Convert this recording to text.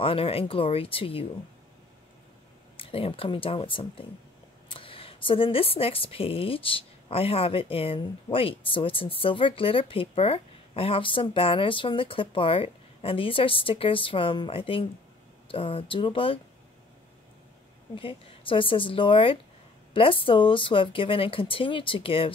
Honor and glory to you. I think I'm coming down with something. So then this next page, I have it in white. So it's in silver glitter paper. I have some banners from the clip art, and these are stickers from, I think, Doodlebug. Okay, so it says, Lord, bless those who have given and continue to give.